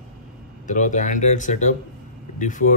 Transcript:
తర్వాత Android setup.